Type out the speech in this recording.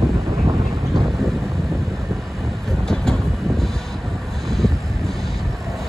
(no speech)